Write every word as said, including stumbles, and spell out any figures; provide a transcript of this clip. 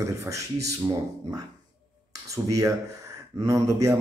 Del fascismo, ma su via non dobbiamo.